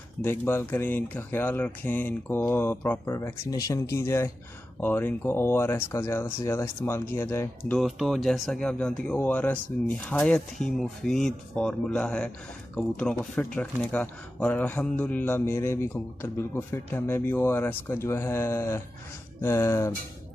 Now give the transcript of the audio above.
देखभाल करें, इनका ख़याल रखें, इनको प्रॉपर वैक्सीनेशन की जाए और इनको ORS का ज़्यादा से ज़्यादा इस्तेमाल किया जाए। दोस्तों, जैसा कि आप जानते हैं कि ORS निहायत ही मुफीद फार्मूला है कबूतरों को फ़िट रखने का, और अल्हम्दुलिल्लाह मेरे भी कबूतर बिल्कुल फ़िट है। मैं भी ORS का जो है।